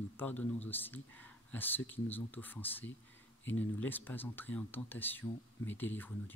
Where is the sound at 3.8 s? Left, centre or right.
Centre.